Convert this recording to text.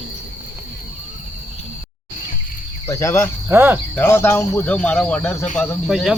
પૈસા બા. હા. ચાલો તા હું જાઉં, મારા ઓર્ડર છે પાછો બીજે. પૈસા.